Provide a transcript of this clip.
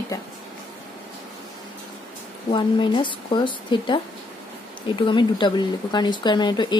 Theta, one minus cos theta, এইটোক আমি দুটা বুলি লিখোঁ, কাৰণ স্কুৱাৰ মানেতো।